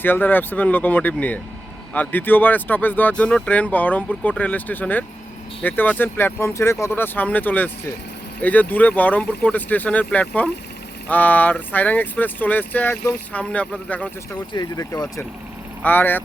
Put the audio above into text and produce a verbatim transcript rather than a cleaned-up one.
শিয়ালদার F seven locomotive নিয়ে। আর দ্বিতীয়বার স্টপেজ দেওয়ার জন্য train Baharampur court rail স্টেশনের দেখতে পাচ্ছেন প্ল্যাটফর্ম ছেড়ে কতটা সামনে চলে এসছে। এই যে দূরে বহরমপুর কোর্ট স্টেশনের প্ল্যাটফর্ম, আর সাইরাং এক্সপ্রেস চলে এসছে একদম সামনে। আপনাদের দেখানোর চেষ্টা করছি, এই যে দেখতে পাচ্ছেন। আর।